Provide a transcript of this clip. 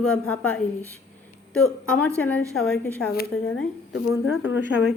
বা ভাপা ইলিশ। তো আমার চ্যানেলে সবাইকে স্বাগত জানাই। তো বন্ধুরা, তোমরা সবাই